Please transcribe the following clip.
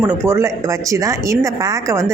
3 பொருளை வச்சு தான் இந்த பேக்கை வந்து.